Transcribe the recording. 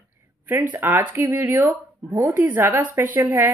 Friends, आज की video बहुत ही ज़्यादा स्पेशल है।